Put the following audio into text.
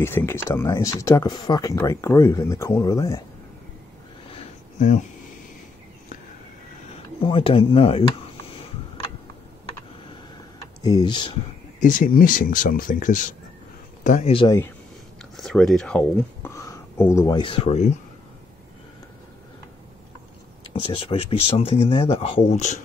Think it's done that is it's dug a fucking great groove in the corner of there. Now, what I don't know is, is it missing something? Because that is a threaded hole all the way through. Is there supposed to be something in there that holds